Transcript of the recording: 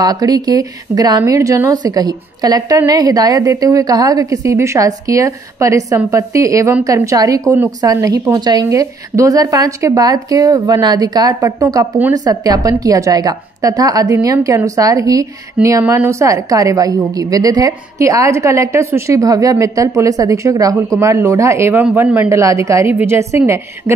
बाकड़ी के ग्रामीण जनों से कही। कलेक्टर ने हिदायत देते हुए कहा कि किसी भी शासकीय परिसंपत्ति एवं कर्मचारी को नुकसान नहीं पहुंचाएंगे। 2005 के बाद के वनाधिकार पट्टों का पूर्ण सत्यापन किया जाएगा तथा अधिनियम के अनुसार ही नियमानुसार कार्यवाही होगी। विदित है कि आज कलेक्टर सुश्री भव्या मित्तल, पुलिस अधीक्षक राहुल कुमार लोढ़ा एवं वन मंडलाधिकारी विजय सिंह ने।